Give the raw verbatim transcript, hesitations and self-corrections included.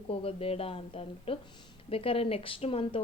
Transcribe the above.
ಹೋಗೋದು ಬೇಡ ಅಂತ ಅಂದ್ಬಿಟ್ಟು ಬೇಕಾದ್ರೆ ನೆಕ್ಸ್ಟ್ ಮಂತ್.